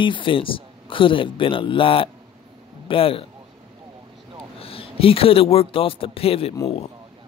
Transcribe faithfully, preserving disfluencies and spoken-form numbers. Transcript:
Defense could have been a lot better. He could have worked off the pivot more.